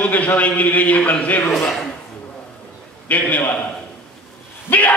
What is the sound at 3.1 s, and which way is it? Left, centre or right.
Speech, left.